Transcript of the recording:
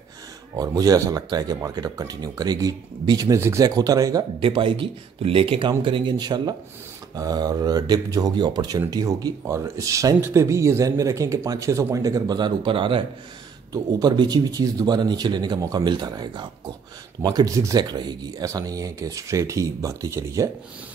और मुझे ऐसा लगता है कि मार्केट अब कंटिन्यू करेगी, बीच में जिगजैग होता रहेगा, डिप आएगी तो लेके काम करेंगे इंशाल्लाह, और डिप जो होगी अपॉर्चुनिटी होगी। और स्ट्रेंथ पे भी ये जहन में रखें कि 500-600 पॉइंट अगर बाज़ार ऊपर आ रहा है तो ऊपर बेची हुई चीज़ दोबारा नीचे लेने का मौका मिलता रहेगा आपको। तो मार्केट जिगजैग रहेगी, ऐसा नहीं है कि स्ट्रेट ही भागती चली जाए।